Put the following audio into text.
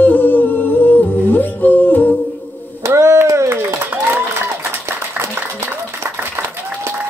Hooray!